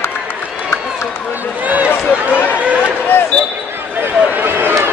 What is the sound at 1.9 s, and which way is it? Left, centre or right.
Run, left.